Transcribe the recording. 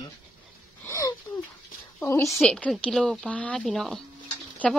ผงวิเศษเคิ่งกิโล ป้าพี่น้อง